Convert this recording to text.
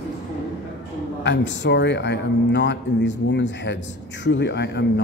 I'm sorry, I am not in these women's heads. Truly, I am not.